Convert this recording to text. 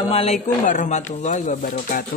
Assalamualaikum warahmatullahi wabarakatuh.